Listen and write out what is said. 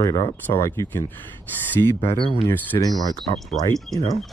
Straight up, so like you can see better when you're sitting like upright, you know.